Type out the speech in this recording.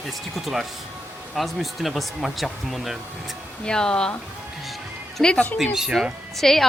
Eski kutular. Az mı üstüne basıp maç yaptım onların. Ya. Çok Ne düşünüyorsun? tatlıymış ya. Şey.